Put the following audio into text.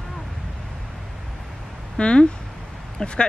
I forgot.